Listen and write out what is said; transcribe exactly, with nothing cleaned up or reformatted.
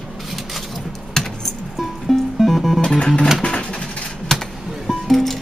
(no speech)